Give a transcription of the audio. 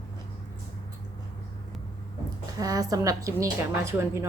ค่ะสำหรับคลิปนี้ก็มาชวนพี่น้อง